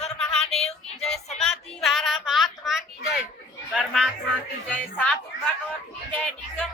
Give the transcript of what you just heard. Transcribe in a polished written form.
મહાદેવ કી જય, સમાધિ વાળા મહાત્મા કી જય, પરમાત્મા કી જય, સાધુ ભગવાન કી જય.